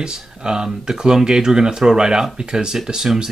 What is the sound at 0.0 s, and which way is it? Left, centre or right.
Speech, centre.